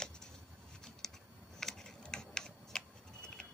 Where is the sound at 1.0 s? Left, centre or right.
Centre.